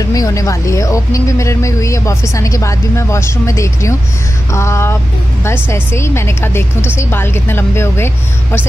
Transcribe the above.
में होने वाली है। ओपनिंग भी मिरर में हुई। अब ऑफिस आने के बाद भी मैं वॉशरूम में देख रही हूँ। बस ऐसे ही मैंने कहा देखूँ तो सही बाल कितने लंबे हो गए। और।